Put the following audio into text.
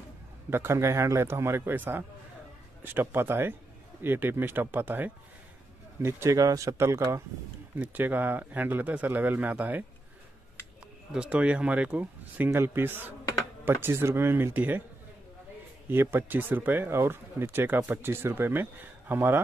ढक्कन का हैंडल है तो हमारे को ऐसा स्टप आता है, ये टाइप में स्टप आता है। नीचे का शतल का नीचे का हैंडल है तो ऐसा लेवल में आता है। दोस्तों ये हमारे को सिंगल पीस 25 रुपये में मिलती है। ये 25 रुपये और नीचे का 25 रुपये में हमारा।